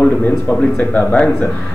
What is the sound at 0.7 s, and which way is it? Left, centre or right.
Speech, centre.